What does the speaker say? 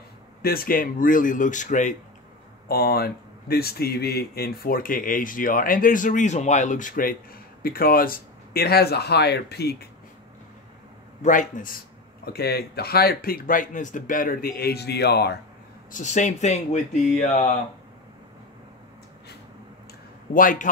This game really looks great on this TV in 4K HDR, and there's a reason why it looks great, because it has a higher peak brightness. Okay, the higher peak brightness, the better the HDR. So same thing with the white